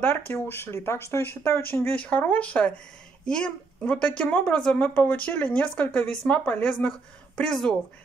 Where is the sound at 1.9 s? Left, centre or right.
Centre.